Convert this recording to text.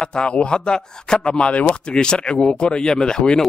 Uu hadda ka dhammaaday wakhtigii sharcigu uu qoraya madaxweyne.